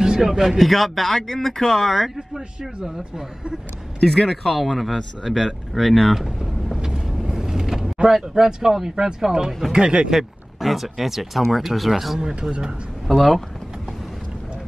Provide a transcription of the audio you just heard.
He got back in the car. He just put his shoes on, that's why. He's gonna call one of us, I bet, right now. Brent's calling me. Brent's calling me. Okay. Answer. Tell him we're at Toys R Us. Tell him we're at Toys R Us. Hello?